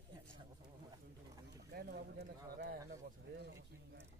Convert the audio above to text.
କେନ୍ ବାବୁ ଯେନେ ଛଡ଼ା ହେନେ ବସବେ।